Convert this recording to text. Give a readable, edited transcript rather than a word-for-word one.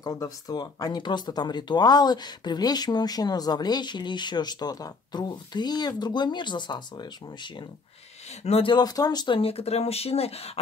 Колдовство, а не просто там ритуалы, привлечь мужчину, завлечь или еще что-то. Ты в другой мир засасываешь мужчину. Но дело в том, что некоторые мужчины,